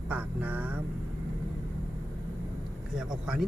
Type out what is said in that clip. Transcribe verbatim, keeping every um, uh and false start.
ปากน้ำ ขยับออกขวานิด